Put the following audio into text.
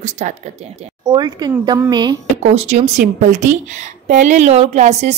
Start करते हैं। Old kingdom में कॉस्ट्यूम सिंपल थी। पहले लोअर क्लासेस।